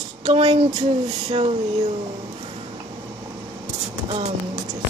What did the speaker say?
Going to show you just.